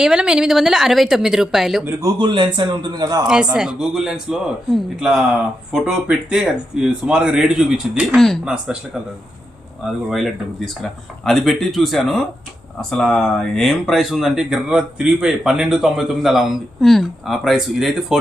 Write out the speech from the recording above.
కేవలం 869 రూపాయలు. మీరు గూగుల్ లెన్స్ అని ఉంటుంది కదా, గూగుల్ లెన్స్ లో ఇట్లా ఫోటో పెడితే అది సుమారుగా రేటు చూపించింది. నా స్పెషల్ కలర్ అది కూడా వైలెట్ ఒకటి తీసుకురా. అది పెట్టి చూశాను. అసలు ఏం ప్రైస్ ఉందంటే గిర్ర తిరిగిపోయి 1299 అలా ఉంది ఆ ప్రైస్. ఇదైతే.